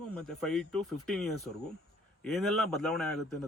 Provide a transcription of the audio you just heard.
ಮತ್ತು 5 ಟು 15 ಇಯರ್ಸ್ವರೆಗೂ ಏನೆಲ್ಲ ಬದಲಾವಣೆ ಆಗುತ್ತೆ.